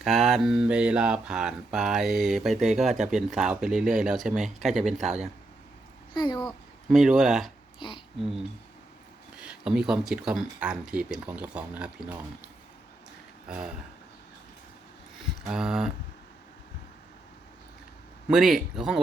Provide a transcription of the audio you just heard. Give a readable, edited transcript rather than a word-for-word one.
การเวลาผ่านไปใบเตยก็จะเป็นสาวไปเรื่อยๆแล้วใช่ไหมใกล้จะเป็นสาวยัง ไม่รู้ ไม่รู้เหรอ ใช่ ก็มีความคิดความอ่านที่เป็นของเจ้าของนะครับ พี่น้อง มื้อนี้ก็คง